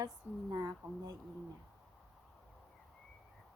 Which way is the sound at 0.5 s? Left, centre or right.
Right.